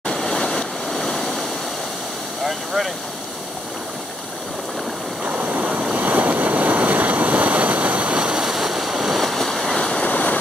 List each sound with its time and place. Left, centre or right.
0.1 s waterfall: centre
2.4 s vehicle: centre
5.2 s stream: right
5.9 s waves: right
8.5 s waves: centre
9.8 s waves: centre
10.0 s a sound: left